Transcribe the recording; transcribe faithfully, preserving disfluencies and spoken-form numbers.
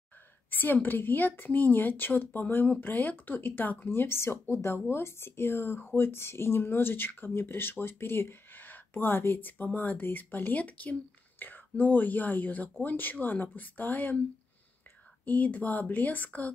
Всем привет! Мини-отчет по моему проекту. Итак, мне все удалось, хоть и немножечко мне пришлось переплавить помады из палетки, но я ее закончила, она пустая. И два блеска.